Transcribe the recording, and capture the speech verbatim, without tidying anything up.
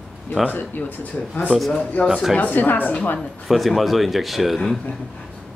有吃有吃。吃，他喜欢要吃。要吃他喜欢的。 First Imazole injection.